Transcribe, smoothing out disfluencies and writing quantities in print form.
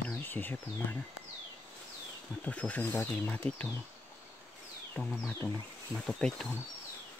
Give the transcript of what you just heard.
Nó chỉ sẽ bằng mà đó. Mà tôi số sinh ra thì mà tí tụ nó. Trong nó mà tụ nó, mà tôi bé tụ nó.